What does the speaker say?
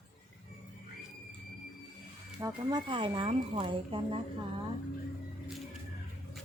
เราก็มาถ่ายน้ำหอยกันนะคะ